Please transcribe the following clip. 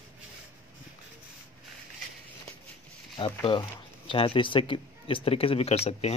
आप चाहें तो इससे इस तरीके से भी कर सकते हैं।